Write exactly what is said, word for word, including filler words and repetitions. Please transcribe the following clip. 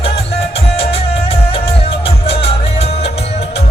لے کے اوتار آ گیا۔